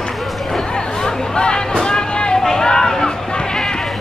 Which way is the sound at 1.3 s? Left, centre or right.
Left.